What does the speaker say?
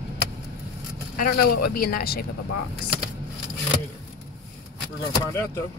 I don't know what would be in that shape of a box. Me neither. We're going to find out though.